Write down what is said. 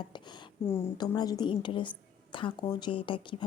তোমরা যদি ইন্টারেস্ট থাকো যে এটা কীভাবে।